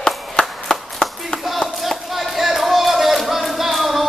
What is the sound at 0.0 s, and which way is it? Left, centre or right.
Clapping, left.